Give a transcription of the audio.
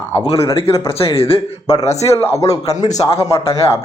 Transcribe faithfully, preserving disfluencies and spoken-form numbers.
அவங்களுக்கு நடிக்கிற பிரச்சனை கிடையாது. பட் ரசிகர்கள் அவ்வளவு கன்வின்ஸ் ஆக மாட்டாங்க.